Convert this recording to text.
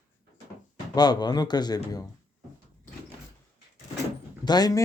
Баба, а ну кажи бігом. Дай.